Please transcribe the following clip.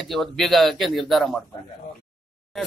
ಇವತ್ತು ಬೀಗ ಹಾಕಕ್ಕೆ ನಿರ್ಧಾರ ಮಾಡ್ಕೊಂಡಿದ್ದಾರೆ.